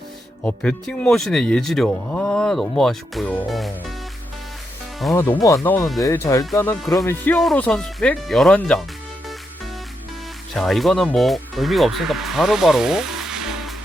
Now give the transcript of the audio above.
배팅머신의 예지력. 아, 너무 아쉽고요. 아, 너무 안 나오는데. 자, 일단은 그러면 히어로 선수팩 11장. 자, 이거는 뭐 의미가 없으니까 바로바로.